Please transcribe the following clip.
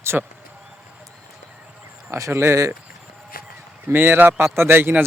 আসলে মেয়েরা পাত্তা দেয় কিনা।